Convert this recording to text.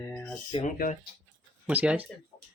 આજ છે શું કહેવાય, શું છે આજ?